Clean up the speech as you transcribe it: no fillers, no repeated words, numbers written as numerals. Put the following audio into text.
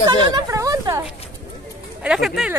Solo una pregunta. A la gente de la